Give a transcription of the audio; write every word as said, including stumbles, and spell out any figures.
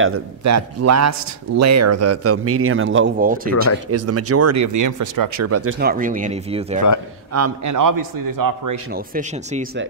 The, that last layer, the, the medium and low voltage, Right. is the majority of the infrastructure, but there's not really any view there. Right. Um, and obviously there's operational efficiencies that